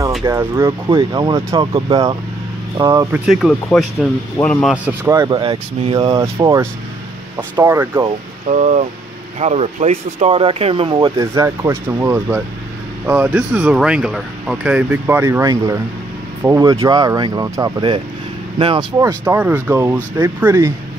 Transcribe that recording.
Guys, real quick, I want to talk about a particular question one of my subscribers asked me as far as a starter go, how to replace the starter. I can't remember what the exact question was, but this is a Wrangler, okay, big body Wrangler, four-wheel drive Wrangler on top of that. Now, as far as starters goes, they pretty